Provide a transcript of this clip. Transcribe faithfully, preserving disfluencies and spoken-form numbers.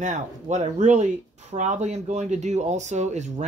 Now, what I really probably am going to do also is